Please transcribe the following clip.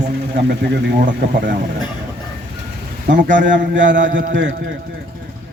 കമ്മിറ്റിക്ക് നിങ്ങളോടൊക്കെ പറയാനുള്ളത്. നമുക്കറിയാം, ഇന്ത്യ രാജ്യത്ത്.